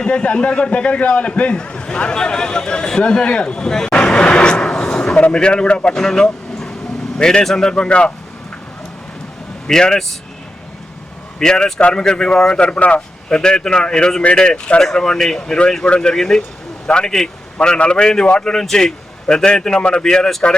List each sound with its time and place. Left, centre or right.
0.0 s a man's voice: left
3.9 s a sound: left
5.1 s a man's voice: left
9.6 s a man's voice: centre
11.3 s a man's voice: centre